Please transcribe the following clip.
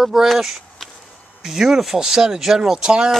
Brash. Beautiful set of General Tire.